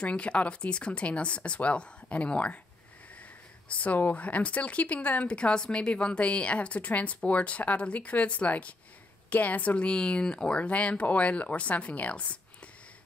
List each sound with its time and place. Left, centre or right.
0.0 s speech: left
3.6 s a woman's voice: left
9.8 s speech: centre